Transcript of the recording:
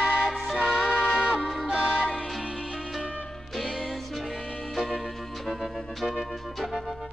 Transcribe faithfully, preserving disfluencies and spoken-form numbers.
That somebody is me.